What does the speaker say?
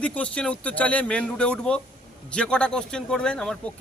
কোশ্চেনের উত্তর চালিয়ে মেন রুটে উঠবো। যে কটা কোশ্চেন করবেন আমার পক্ষে।